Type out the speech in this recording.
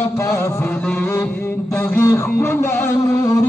قافلې دغې ښکلا نوري.